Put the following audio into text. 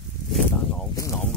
Cả ngọn tính ngọn.